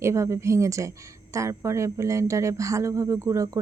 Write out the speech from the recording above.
এভাবে ভেঙে যায়। তারপরে ব্লেন্ডারে ভালোভাবে গুঁড়ো করে।